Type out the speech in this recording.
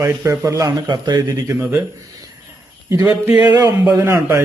White പേപ്പറിലാണ് കത്ത് എഴുതിയിരിക്കുന്നത്. 27/9-നാണ്.